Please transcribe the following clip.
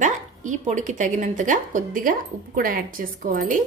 ఈ పొడికి తగినంతగా కొద్దిగా ఉప్పు కూడా యాడ్ చేసుకోవాలి.